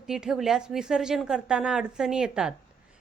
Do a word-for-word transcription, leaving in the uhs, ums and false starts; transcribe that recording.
ठेवल्यास विसर्जन करताना अडचणी येतात.